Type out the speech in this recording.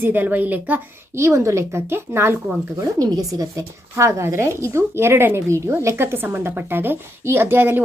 ಇದೆ ಅಲ್ವಾ ಈ ಲೆಕ್ಕ? ಈ ಒಂದು ಲೆಕ್ಕಕ್ಕೆ 4 ಅಂಕಗಳು ನಿಮಗೆ ಸಿಗುತ್ತೆ. ಹಾಗಾದರೆ ಇದು ಎರಡನೇ ವಿಡಿಯೋ ಲೆಕ್ಕಕ್ಕೆ ಸಂಬಂಧಪಟ್ಟಾಗೆ. ಈ ಅಧ್ಯಾಯದಲ್ಲಿ.